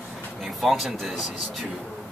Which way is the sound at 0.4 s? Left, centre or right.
Centre.